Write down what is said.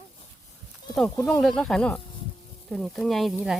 บ่ต้องขุดลงเลิกเนาะค่ะเนาะ ตัวนี้ตัวใหญ่ดีหลาย